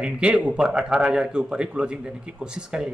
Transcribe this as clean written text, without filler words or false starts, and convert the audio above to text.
के ऊपर, 18,000 के ऊपर ही क्लोजिंग देने की कोशिश करेगा।